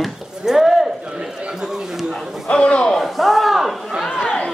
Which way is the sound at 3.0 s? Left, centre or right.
Centre.